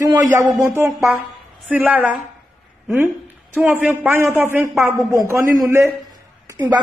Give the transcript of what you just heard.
Tí wọ́n ya gbogbo ohun tó ń pa sí lára, tí wọ́n fi ń payán, tó fi ń pa gbogbo nǹkan nínú ilé. Ìgbà.